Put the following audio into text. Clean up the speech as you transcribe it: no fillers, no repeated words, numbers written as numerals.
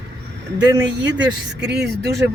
Де не їдеш, скрізь дуже.